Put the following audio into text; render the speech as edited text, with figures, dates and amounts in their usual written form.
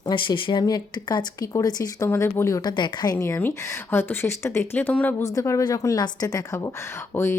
আর শেষে আমি একটা কাজ কি করেছি তোমাদের বলি, ওটা দেখাইনি আমি, হয়তো শেষটা দেখলে তোমরা বুঝতে পারবে যখন লাস্টে দেখাবো। ওই।